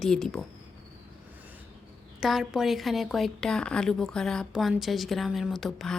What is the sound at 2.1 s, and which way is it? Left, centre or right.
A woman's voice, centre.